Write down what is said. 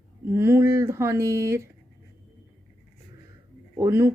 মূলধনের।